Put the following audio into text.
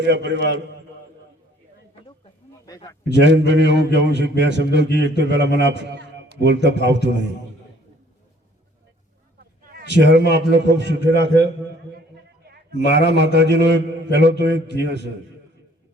પરિવાર જયંતભાઈને એવું કહેવું છે, બે શબ્દો કે એક તો પહેલા મને આપ બોલતા ફાવતું નહીં. શહેરમાં આપને ખૂબ સુખી રાખે. મારા માતાજીનો એક પહેલો તો એક ધ્યેય છે.